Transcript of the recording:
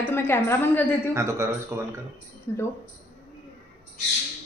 तो मैं कैमरा बंद कर देती हूँ। हाँ तो करो, इसको बंद करो। लो।